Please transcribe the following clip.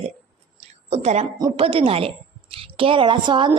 ഉത്തരം 34. കേരള സ്വാതന്ത്ര്യ.